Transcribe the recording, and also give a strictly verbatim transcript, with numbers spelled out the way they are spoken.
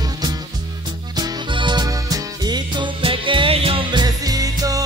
Y tu pequeño hombrecito.